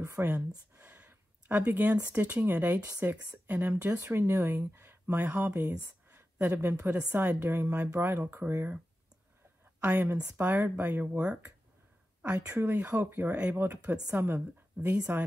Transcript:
Friends. I began stitching at age 6 and am just renewing my hobbies that have been put aside during my bridal career. I am inspired by your work. I truly hope you are able to put some of these items.